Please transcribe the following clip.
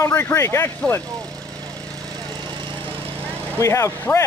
Boundary Creek, excellent. We have Fred.